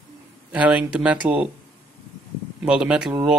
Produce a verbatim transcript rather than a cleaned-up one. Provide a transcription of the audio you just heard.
Having the metal, well, the metal rod.